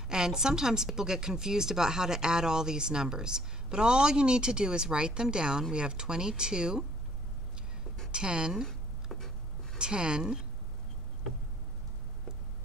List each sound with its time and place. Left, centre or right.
0.1 s a woman's voice: centre
8.1 s a woman's voice: right
8.6 s a sound: centre
9.8 s speech: right